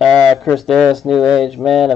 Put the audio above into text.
Chris Davis, New Age Man.